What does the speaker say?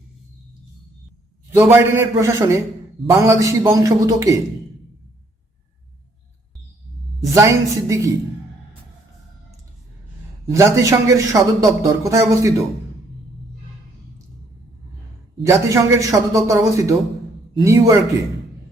জো বাইডেনের প্রশাসনে বাংলাদেশি বংশোদ্ভূত কে? জাইন সিদ্দিকী। জাতিসংঘের সদর দপ্তর কোথায় অবস্থিত? জাতিসংঘের সদর দপ্তর অবস্থিত নিউ ইয়র্কে।